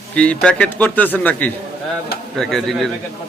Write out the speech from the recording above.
কি প্যাকেট করতেছেন নাকি? প্যাকেটিং এর।